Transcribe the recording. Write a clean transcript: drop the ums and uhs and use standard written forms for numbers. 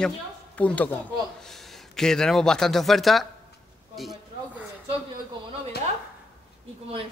.com, que tenemos bastante oferta. Con nuestro auto de choque hoy como novedad y como en el